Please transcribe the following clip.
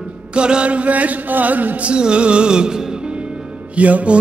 Karar ver artık ya.